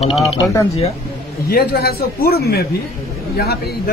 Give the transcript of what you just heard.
पलटन जी है। ये जो है सो पूर्व में भी यहाँ पे।